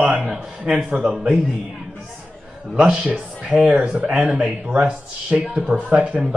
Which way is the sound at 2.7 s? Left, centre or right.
Centre.